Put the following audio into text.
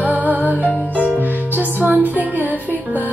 Just one thing everybody.